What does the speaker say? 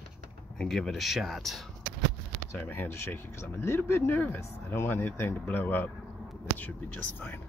and give it a shot. Sorry, my hands are shaky because I'm a little bit nervous. I don't want anything to blow up. It should be just fine.